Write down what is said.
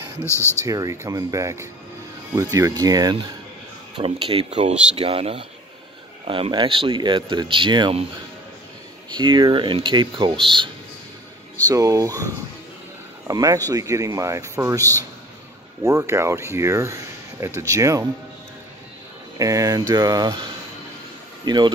This is Terry coming back with you again from Cape Coast, Ghana. I'm actually at the gym here in Cape Coast. So I'm actually getting my first workout here at the gym. And you know,